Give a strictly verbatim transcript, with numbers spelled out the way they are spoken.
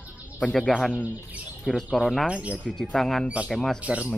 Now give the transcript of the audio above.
Pencegahan virus corona ya cuci tangan, pakai masker.